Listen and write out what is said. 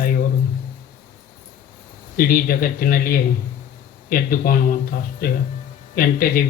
ತಾಯಿಯವರು ಇಡೀ ಜಗತ್ತಿನಲ್ಲಿಯೇ ಎದ್ದು ಕಾಣುವಂಥ ಅಷ್ಟು ಎಂಟೇ.